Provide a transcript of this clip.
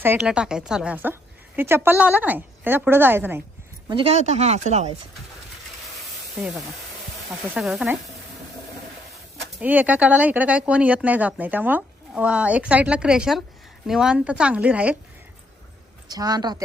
साईडला टाकायचं चालू आहे असं. ते चप्पल लावलं का नाही, त्याच्या पुढं जायचं नाही. म्हणजे काय होतं, हां, असं लावायचं. ते बघा, असं सगळं का नाही. हे एका कडाला इकडे काय कोण येत नाही, जात नाही, त्यामुळं एक साईडला क्रेशर निवांत चांगली राहील, छान राहते.